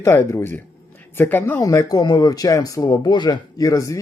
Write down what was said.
Вітаю, друзі! Це канал, на якому ми вивчаємо Слово Боже і розвіюємо.